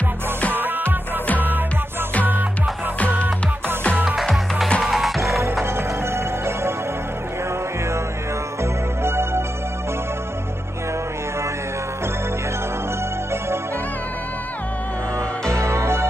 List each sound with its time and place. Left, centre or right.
0.6 s music: right
4.2 s music: centre
5.5 s music: right
9.0 s music: right
15.5 s music: right